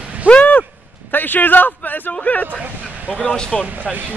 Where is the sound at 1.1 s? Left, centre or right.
Left.